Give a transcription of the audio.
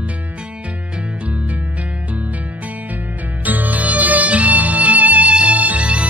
(no speech)